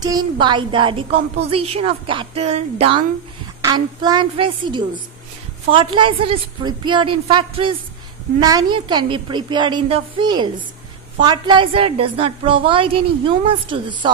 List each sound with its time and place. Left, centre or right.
0.0 s a woman's voice: centre